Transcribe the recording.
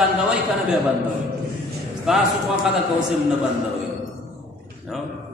بندوئ که نه بیا بندوئ، ستاسو خوښه ده که اوس هم نه بندوئ.